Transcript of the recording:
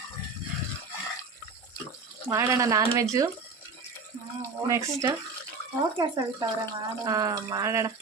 ಮಾಡೋಣ non veg next. Okay Savita ಅವರೇ, ಮಾಡೋಣ. ಹಾಂ, ಮಾಡೋಣ.